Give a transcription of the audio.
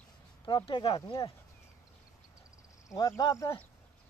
Però piegati, eh. Guardate.